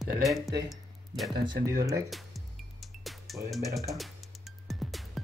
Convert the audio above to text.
Excelente, ya está encendido el LED. Pueden ver acá.